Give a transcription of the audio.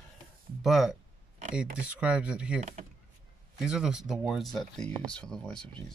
But it describes it here. These are the words that they use for the voice of Jesus.